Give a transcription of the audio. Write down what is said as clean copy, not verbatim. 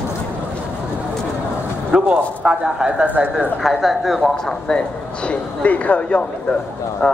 如果大家还在这个广场内，请立刻用你的。